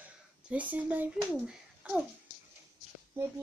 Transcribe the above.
This is my room. Oh, maybe.